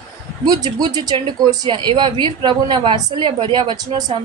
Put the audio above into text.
બુજ બુજ ચંડકોશિયા એવા વીર પ્રભુના વાત્સલ્યભર્યા વચનો સાંભળી.